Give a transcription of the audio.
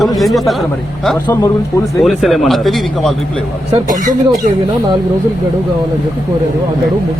ఏం చెప్పారు సార్ మరి వర్షాలు మురుగు గురించి పోలీసులు పోలీసులు ఏమన్నారు? తెలియదు ఇంకా వాళ్ళు రిప్లై ఇవ్వాలి. సార్, 19వ తేదీన 4 రోజులు గడువు కావాలని చెప్పి కోరారు. ఆ గడువు.